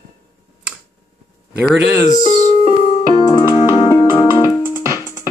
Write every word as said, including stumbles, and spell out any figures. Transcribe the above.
There it is.